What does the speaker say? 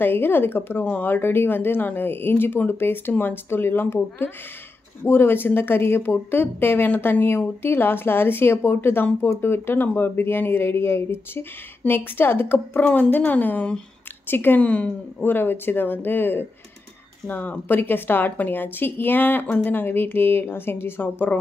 தயிர், அதுக்கப்புறம் ஆல்ரெடி வந்து நான் இஞ்சி பூண்டு பேஸ்ட்டு, மஞ்சள் தூள் எல்லாம் போட்டு ஊற வச்சுருந்த கறியை போட்டு தேவையான தண்ணியை ஊற்றி லாஸ்ட்டில் அரிசியை போட்டு தம் போட்டு விட்டு நம்ம பிரியாணி ரெடி ஆகிடுச்சு. நெக்ஸ்ட்டு அதுக்கப்புறம் வந்து நான் சிக்கன் ஊற வச்சதை வந்து நான் பொரிக்க ஸ்டார்ட் பண்ணியாச்சு. ஏன் வந்து நாங்கள் வீட்டிலேயே எல்லாம் செஞ்சு சாப்பிட்றோம்.